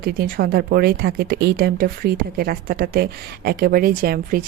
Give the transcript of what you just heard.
প্রতিদিন সন্ধ্যার পরেই থাকে, তো এই টাইমটা ফ্রি থাকে, রাস্তাটাতে একেবারেই জ্যাম ফ্রি।